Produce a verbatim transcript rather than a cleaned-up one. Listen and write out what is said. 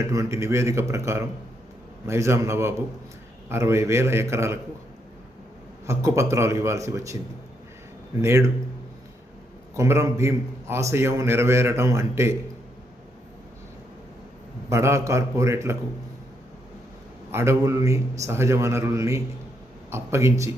అటువంటి నివేదిక ప్రకారం నైజాం నవాబు అరవై వేల ఎకరాలకు హక్కు పత్రాలు ఇవ్వాల్సి వచ్చింది. నేడు కొమరం భీం ఆశయం నెరవేరటం అంటే బడా కార్పొరేట్లకు అడవుల్ని, సహజ వనరుల్ని అప్పగించి.